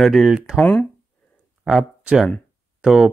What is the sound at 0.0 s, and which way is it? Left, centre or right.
Speech, centre.